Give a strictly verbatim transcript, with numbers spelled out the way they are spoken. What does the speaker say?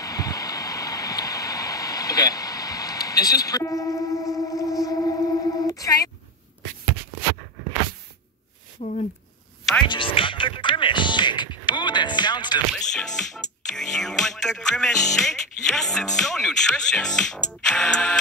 Okay. This is pretty. One. I just got the Grimace Shake. Ooh, that sounds delicious. Do you want the Grimace Shake? Yes, it's so nutritious.